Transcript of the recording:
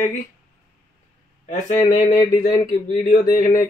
ऐसे नए नए डिजाइन की वीडियो देखने।